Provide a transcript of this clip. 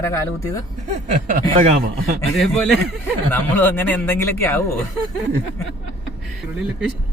കാല് കുത്തിയത്? അതേപോലെ നമ്മളും അങ്ങനെ എന്തെങ്കിലുമൊക്കെ ആവോ? ഉള്ളിലൊക്കെ.